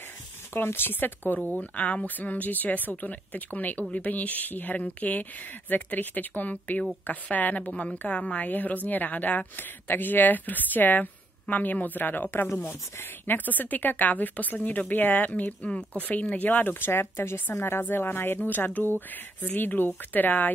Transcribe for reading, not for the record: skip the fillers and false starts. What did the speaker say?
Kolem 300 korun a musím vám říct, že jsou to teďkom nejoblíbenější hrnky, ze kterých teďkom piju kafe, nebo maminka má je hrozně ráda, takže prostě mám je moc ráda, opravdu moc. Jinak co se týká kávy, v poslední době mi kofein nedělá dobře, takže jsem narazila na jednu řadu z Lidlu, která